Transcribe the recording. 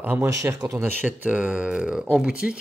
À moins cher quand on achète en boutique.